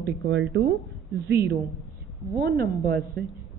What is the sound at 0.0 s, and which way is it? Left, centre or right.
A woman's voice, right.